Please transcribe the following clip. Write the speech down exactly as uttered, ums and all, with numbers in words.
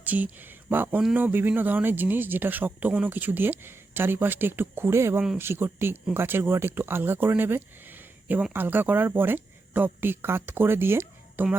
বা অন্য বিভিন্ন ধরনের জিনিস যেটা শক্ত কোনো কিছু দিয়ে চারিপাশটি একটু খুঁড়ে এবং শিকড়টি গাছের গোড়াটি একটু আলগা করে নেবে এবং আলগা করার পরে টবটি কাত করে দিয়ে তোমরা।